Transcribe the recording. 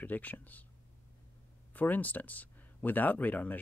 Predictions. For instance, without radar